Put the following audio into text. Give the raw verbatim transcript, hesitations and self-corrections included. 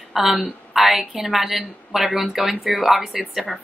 Um, I can't imagine what everyone's going through. Obviously, it's different.